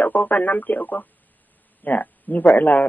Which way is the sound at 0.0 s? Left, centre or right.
Left.